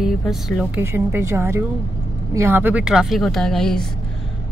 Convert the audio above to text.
बस लोकेशन पे जा रही हूँ। यहाँ पे भी ट्रैफिक होता है गाइस।